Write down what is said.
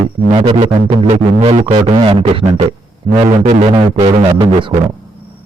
మ్యాటర్లో కంటెంట్లోకి involve కావడమే యానిటేషన్ అంటే. Involve అంటే లీనమైపోవడం, అర్థం చేసుకోవడం.